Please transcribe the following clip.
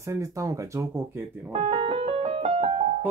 旋律短音階上降形っていうのは。